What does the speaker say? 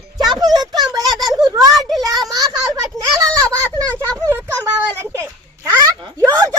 చేపలు ఎత్తుకొని పోయేదానికి రోడ్డులే, మోకాలు పట్టి నేలల్లో పోతున్నాం. చేపలు ఎత్తుకొని పోవాలంటే ఎవరు?